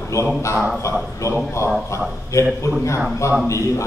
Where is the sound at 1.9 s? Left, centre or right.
Left.